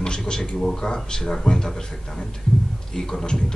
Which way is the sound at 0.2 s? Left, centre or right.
Centre.